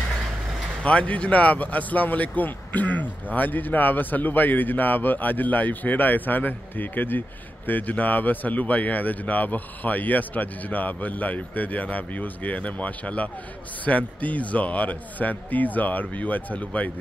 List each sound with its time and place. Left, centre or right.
0.8 s speech: left